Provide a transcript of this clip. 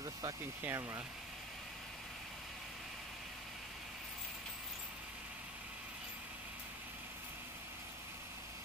The fucking camera.